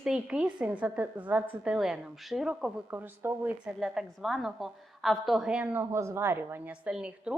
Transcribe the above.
Кисень з ацетиленом широко використовується для так званого автогенного зварювання стальних труб.